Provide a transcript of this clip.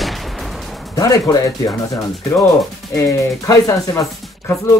誰これっていう話なんですけど、解散してます。活動